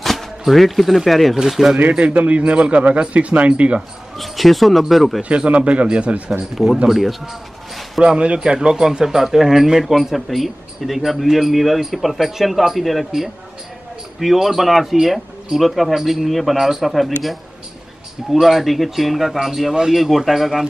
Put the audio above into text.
Rate कितने प्यारे हैं सर इसके? सर रेट एकदम रीजनेबल कर रखा है, 690 का। 690 रुपये। 690 कर दिया सर इसका रेट। बहुत बढ़िया सर। पूरा हमने जो कैटलॉग कॉन्सेप्ट आते हैं, हैंडमेड कॉन्सेप्ट है ये। ये देखिए आप रियल मिरर, इसकी परफेक्शन काफ़ी दे रखी है। प्योर बनारसी है, सूरत का फैब्रिक नहीं है, बनारस का फैब्रिक है। ये पूरा है देखिए चेन का काम दिया हुआ और ये गोटा का काम।